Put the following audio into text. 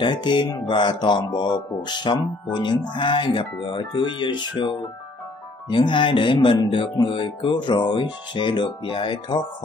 Trái tim và toàn bộ cuộc sống của những ai gặp gỡ Chúa Giêsu. Những ai để mình được người cứu rỗi sẽ được giải thoát.